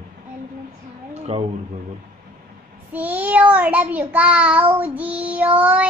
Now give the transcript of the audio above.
Elephants. Cow बोल। COW cow, GO.